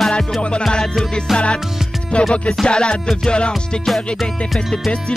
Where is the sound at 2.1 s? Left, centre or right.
Left.